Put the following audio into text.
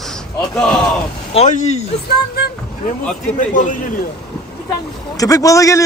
Adam. Ay. Islandım. Köpek balığı geliyor. Köpek balığı geliyor.